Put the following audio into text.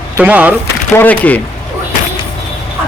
তোমার পরে কে?